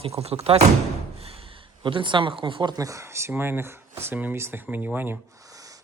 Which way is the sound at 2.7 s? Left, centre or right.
Right.